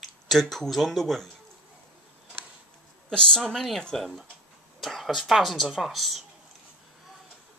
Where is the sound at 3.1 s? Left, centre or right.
Centre.